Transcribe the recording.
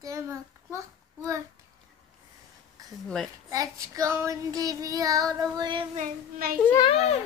Them a clockwork. Let's go into the other room and make it work.